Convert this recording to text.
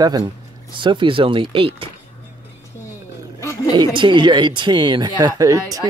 7. Sophie's only 8. 18. You're 18. Yeah, 18.